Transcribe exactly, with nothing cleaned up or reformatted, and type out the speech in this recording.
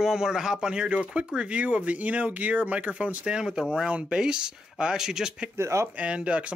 Everyone wanted to hop on here, do a quick review of the InnoGear microphone stand with the round base. I actually just picked it up, and because uh,